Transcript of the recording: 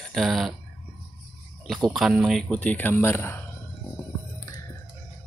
Ada lekukan mengikuti gambar.